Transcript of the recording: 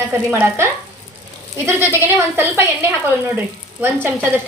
Curry ಮಾಡಾಕ. ಇದ್ರ ಜೊತೆಗೇನೆ ಒಂದ್ ಸ್ವಲ್ಪ ಎಣ್ಣೆ ಹಾಕೊಳ್ಳೋಣ ನೋಡ್ರಿ, ಒಂದ್ ಚಮಚದಷ್ಟು.